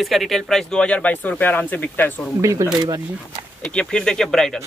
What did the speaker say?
इसका retail price 2000-2200 रुपये आराम से बिकता है शोरूम के अंदर। बिल्कुल सही बात जी। एक ये फिर देखिए ब्राइडल।